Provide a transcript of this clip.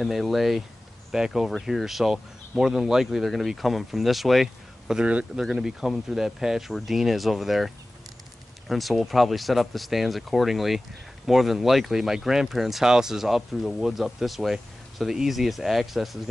And they lay back over here. So more than likely they're going to be coming from this way, or they're going to be coming through that patch where Dean is over there. And so we'll probably set up the stands accordingly. More than likely, my grandparents' house is up through the woods up this way, so the easiest access is